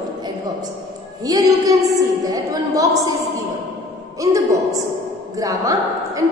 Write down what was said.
Adverbs. Here you can see that one box is given. In the box, grammar and